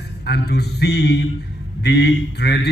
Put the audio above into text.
And to see the tradition.